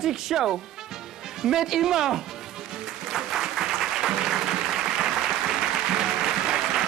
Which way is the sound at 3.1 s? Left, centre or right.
Centre.